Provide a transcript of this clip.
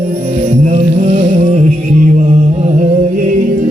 नमः शिवाय।